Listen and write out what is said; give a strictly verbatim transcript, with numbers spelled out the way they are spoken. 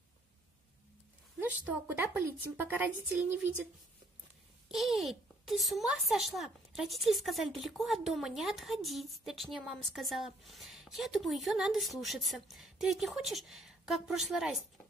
Ну что, куда полетим, пока родители не видят? Эй, ты с ума сошла? Родители сказали далеко от дома не отходить, точнее, мама сказала. Я думаю, ее надо слушаться. Ты ведь не хочешь, как в прошлый раз?